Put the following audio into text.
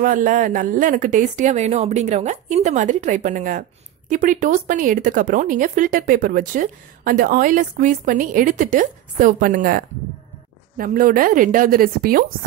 பரவாயில்ல, நல்லா எனக்கு டேஸ்டியாக வேணும் அப்படிங்கிறவங்க இந்த மாதிரி ட்ரை பண்ணுங்க. இப்படி டோஸ்ட் பண்ணி எடுத்தக்கப்புறம் நீங்கள் ஃபில்டர் பேப்பர் வச்சு அந்த ஆயிலை ஸ்குவீஸ் பண்ணி எடுத்துட்டு சர்வ் பண்ணுங்க. நம்மளோட ரெண்டாவது ரெசிபியும்.